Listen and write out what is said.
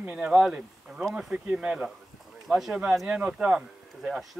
מינרלים, הם לא מפיקים מלח. מה שמעניין אותם זה.